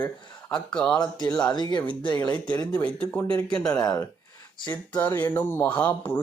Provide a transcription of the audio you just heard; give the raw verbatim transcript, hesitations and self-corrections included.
அக்காலத்தில் அதிக வித்தைகளை தெரிந்து வைத்துக் கொண்டிருக்கின்றனர். சித்தர் எனும் மகா.